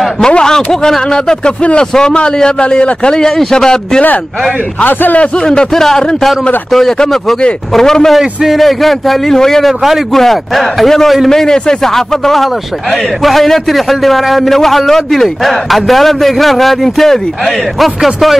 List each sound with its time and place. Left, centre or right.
0.2 s a man's voice: centre
1.6 s a man's voice: left
2.0 s a man's voice: centre
4.8 s a man's voice: left
5.4 s a man's voice: left
8.2 s a man's voice: centre
8.5 s a man's voice: centre